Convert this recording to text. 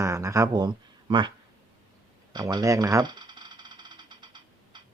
นะครับผม มา รางวัลแรกนะครับ